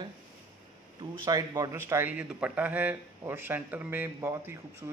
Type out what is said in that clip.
Two side border style ये दुपट्टा है और सेंटर में बहुत ही खूबसूरत।